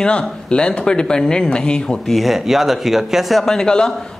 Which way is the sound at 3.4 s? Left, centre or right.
Centre.